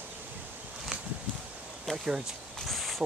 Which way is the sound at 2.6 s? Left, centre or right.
Centre.